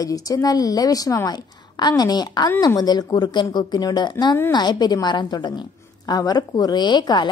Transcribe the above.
ആലോചിച്ച് നല്ല വിഷമമായി. അങ്ങനെ അന്നു മുതൽ കുറുക്കൻ കൊക്കിനോട് നന്നായി പെരുമാറാൻ തുടങ്ങി. അവർ കുറേ കാലം.